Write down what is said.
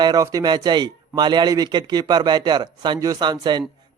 Player of the മാച്ചായി Malayali wicket keeper batter Sanju Samson.